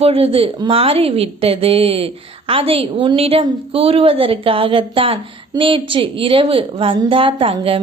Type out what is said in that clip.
இப்பொழுது மாறிவிட்டது. அதை உன்னிடம் கூறுவதற்காகத்தான் நேற்று இரவு வந்தா தங்கமே.